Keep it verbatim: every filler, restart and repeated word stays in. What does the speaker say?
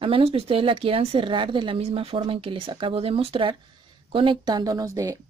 A menos que ustedes la quieran cerrar de la misma forma en que les acabo de mostrar, conectándonos de